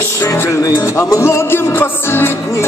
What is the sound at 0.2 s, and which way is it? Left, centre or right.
Music, left.